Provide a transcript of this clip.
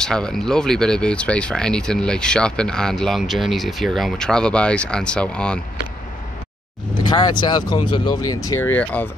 Have a lovely bit of boot space for anything like shopping and long journeys if you're going with travel bags and so on. The car itself comes with lovely interior of